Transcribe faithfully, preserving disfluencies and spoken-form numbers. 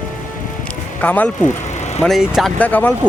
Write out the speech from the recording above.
কামালপুর, মানে এই চাকদা কামালপুর।